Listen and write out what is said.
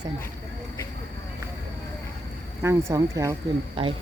นั่งสองแถวขึ้นไป